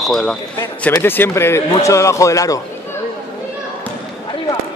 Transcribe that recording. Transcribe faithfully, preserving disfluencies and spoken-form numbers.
Debajo del aro. Se mete siempre mucho debajo del aro.